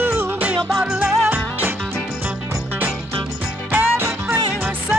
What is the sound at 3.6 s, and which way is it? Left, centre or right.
Music, right.